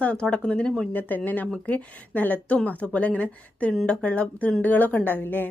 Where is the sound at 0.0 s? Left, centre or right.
Centre.